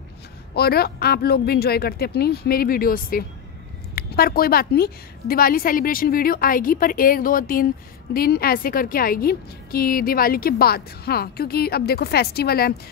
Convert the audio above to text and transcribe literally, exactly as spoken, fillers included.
और आप लोग भी इंजॉय करते अपनी मेरी वीडियोस से। पर कोई बात नहीं, दिवाली सेलिब्रेशन वीडियो आएगी, पर एक दो तीन दिन ऐसे करके आएगी कि दिवाली के बाद। हाँ, क्योंकि अब देखो फेस्टिवल है।